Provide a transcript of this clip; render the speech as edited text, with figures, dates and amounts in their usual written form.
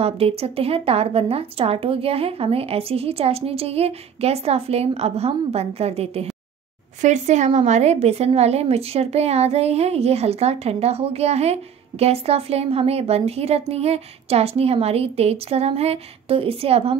आप देख सकते हैं तार बनना स्टार्ट हो गया है। हमें ऐसी ही चाशनी चाहिए। गैस का फ्लेम अब हम बंद कर देते हैं। फिर से हम हमारे बेसन वाले मिक्सचर पे आ गए हैं। ये हल्का ठंडा हो गया है। गैस का फ्लेम हमें बंद ही रखनी है। चाशनी हमारी तेज गर्म है तो इसे अब हम